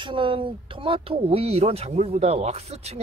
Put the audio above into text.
고추는 토마토, 오이 이런 작물보다 왁스층에